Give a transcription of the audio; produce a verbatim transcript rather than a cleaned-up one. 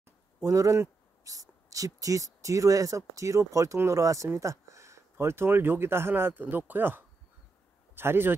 오늘은 집 뒤, 뒤로 해서 뒤로 벌통 놓으러 왔습니다. 벌통을 여기다 하나 놓고요. 자리 좋.